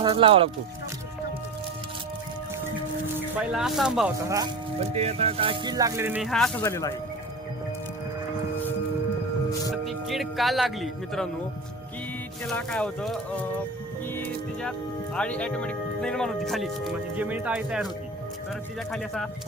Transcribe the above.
असाच लावा लागतो. पहिला असा आंबा होता हा, पण ते आता काय कीड लागलेली नाही, हा असा झालेला आहे. तर ती कीड का लागली मित्रांनो, की त्याला काय होतं की त्याच्यात आळी ॲटोमॅटिक निर्माण होती खाली, म्हणजे जमिनीत आळी तयार होती, तर तिच्या खाली असा.